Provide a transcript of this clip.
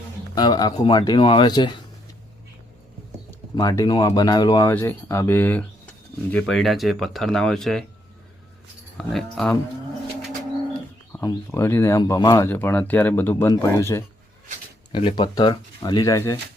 આ આખું માટીનું આવે છે, માટીનું આ બનાવેલું આવે છે. આ બે જે પૈડા છે એ પથ્થરના હોય છે અને આમ આમ ફરીને આમ ભમાવે છે, પણ અત્યારે બધું બંધ પડ્યું છે એટલે પથ્થર હલી જાય છે.